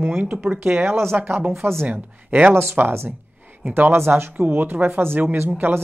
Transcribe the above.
Muito porque elas acabam fazendo, elas fazem. Então elas acham que o outro vai fazer o mesmo que elas.